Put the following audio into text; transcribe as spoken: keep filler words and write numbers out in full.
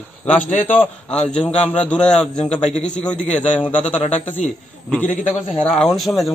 লাস্টে তো যেমন আমরা দূরে যেমন বাইকে গেছি ওইদিকে যাই, দাদা তারা ডাকতেছি, বিক্রি কিতা করছে হেরা আউন সময়।